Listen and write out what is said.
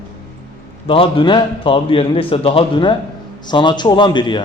Daha düne, tabir yerindeyse daha düne sanatçı olan biri yani.